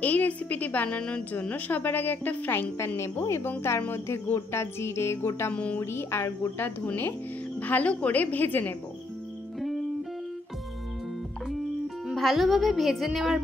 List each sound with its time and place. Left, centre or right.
0.0 s a woman's voice: left
0.8 s a woman's voice: left
1.5 s a woman's voice: left
3.2 s a woman's voice: left
3.9 s music: left
5.5 s a woman's voice: left
5.8 s music: left
7.6 s a woman's voice: left
9.6 s music: centre
12.2 s a woman's voice: centre